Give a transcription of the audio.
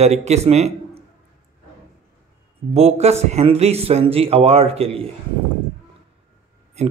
2021 में bogus Henry स्वेंजी award के लिए।